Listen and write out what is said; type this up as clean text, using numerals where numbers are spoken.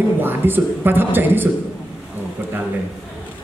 หวานที่สุด ประทับใจที่สุด โอ้กดดันเลย